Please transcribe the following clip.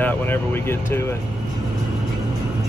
Whenever we get to it.